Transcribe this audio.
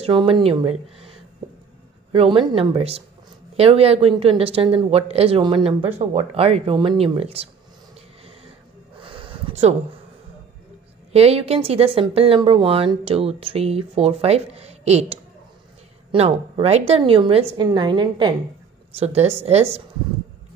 Roman numeral, Roman numbers. Here we are going to understand then what is Roman numbers or what are Roman numerals. So here you can see the simple number 1, 2, 3, 4, 5, 8. Now write the numerals in 9 and 10. So this is